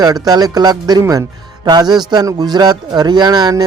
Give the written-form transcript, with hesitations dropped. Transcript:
48 કલાક દરમિયાન રાજસ્થાન, ગુજરાત, હરિયાણા અને